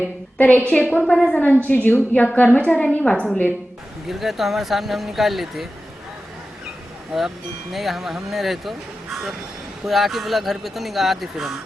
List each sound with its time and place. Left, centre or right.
0.3 s a woman's voice: left
1.0 s a woman's voice: centre
1.3 s a woman's voice: left
4.1 s speech: centre
7.1 s speech: centre